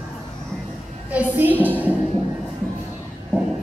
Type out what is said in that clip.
Acid.